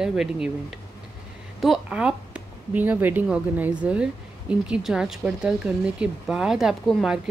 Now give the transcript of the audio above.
Wedding event. तो आप being a wedding organiser इनकी जांच पड़ताल करने के बाद आपको मार्केट।